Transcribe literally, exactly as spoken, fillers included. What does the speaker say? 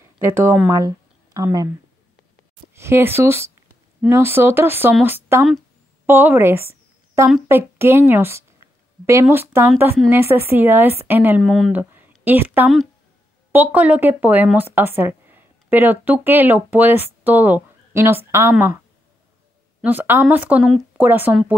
de todo mal. Amén. Jesús, nosotros somos tan pobres, tan pequeños, vemos tantas necesidades en el mundo y es tan poco lo que podemos hacer. Pero tú que lo puedes todo y nos amas, nos amas con un corazón puro.